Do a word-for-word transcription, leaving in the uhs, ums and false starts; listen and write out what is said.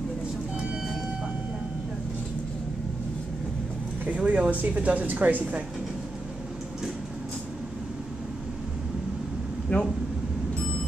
Okay, here we go. Let's see if it does its crazy thing. Nope.